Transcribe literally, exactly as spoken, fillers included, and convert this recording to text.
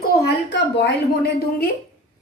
को हल्का बॉयल होने दूंगी।